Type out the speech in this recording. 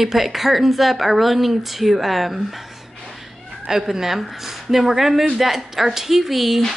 We put curtains up. I really need to open them. Then we're gonna move our TV.